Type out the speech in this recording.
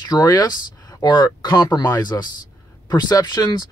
Destroy us or compromise us. Perceptions.